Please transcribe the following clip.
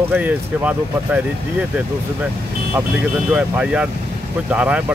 हो गई है। इसके बाद वो पता दिए थे तो उसमें एप्लीकेशन जो FIR कुछ धाराएं।